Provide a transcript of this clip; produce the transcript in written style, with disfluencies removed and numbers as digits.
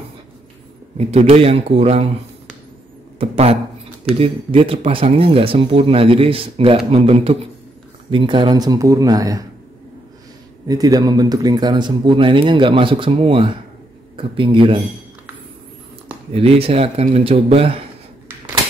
Metode yang kurang tepat. Jadi dia terpasangnya nggak sempurna, jadi nggak membentuk lingkaran sempurna ya. Ini tidak membentuk lingkaran sempurna, ininya nggak masuk semua ke pinggiran. Jadi saya akan mencoba.